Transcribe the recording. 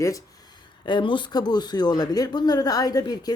Muz kabuğu suyu olabilir. Bunları da ayda bir kez.